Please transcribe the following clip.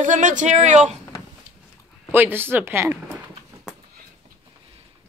There's a material. Wait, this is a pen.